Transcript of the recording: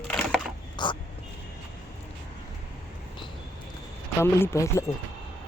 Kamli pai la.